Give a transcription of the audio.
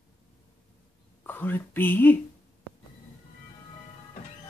Could it be?